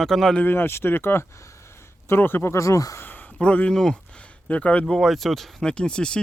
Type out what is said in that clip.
На каналі Війна 4К трохи покажу про війну, яка відбувається от на кінці січня.